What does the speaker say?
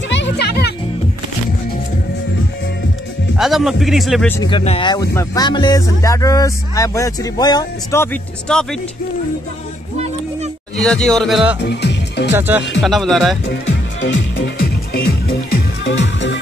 आज हम लोग पिकनिक सेलिब्रेशन करने आए with my families and daughters. आया भैया चिरी भैया, stop it, stop it. जीजा जी और मेरा चाचा खाना बना रहा है।